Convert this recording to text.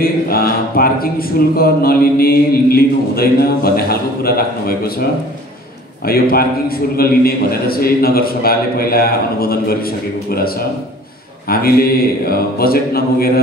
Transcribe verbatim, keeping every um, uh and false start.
Parking शुल्क नलिने, लिनु हुँदैन भन्ने खालको कुरा राख्नुभएको छ। यो पार्किङ शुल्क लिने भनेर चाहिँ नगरसभाले पहिला अनुमोदन गरिसकेको कुरा छ। हामीले बजेट नपुगेर।